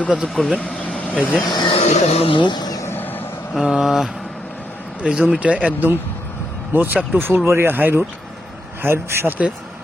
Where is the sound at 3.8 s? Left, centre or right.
Centre.